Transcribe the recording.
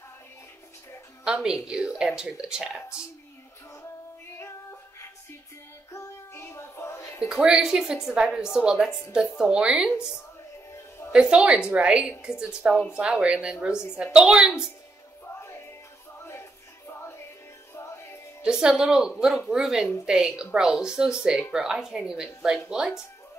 Mingyu entered the chat. The choreography fits the vibe so well. That's the thorns? The thorns, right? Because it's Fell and Flower, and then Roses have thorns! Just that little grooving thing. Bro, so sick, bro. I can't even, like, what?